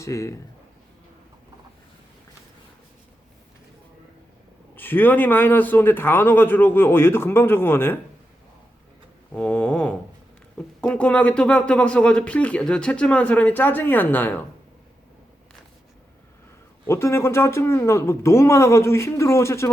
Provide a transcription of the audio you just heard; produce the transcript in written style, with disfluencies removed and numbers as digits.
주연이 마이너스 5인데 단어가 줄어고요. 얘도 금방 적응하네. 꼼꼼하게 또박또박 써가지고 필기, 채점하는 사람이 짜증이 안 나요. 어떤 애 건 짜증 나, 뭐 너무 많아가지고 힘들어, 채점.